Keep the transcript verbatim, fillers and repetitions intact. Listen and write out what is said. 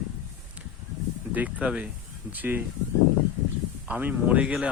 দেখতে হবে যে আমি মরে গেলে।